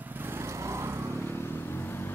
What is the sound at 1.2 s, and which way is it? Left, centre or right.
Vehicle, left.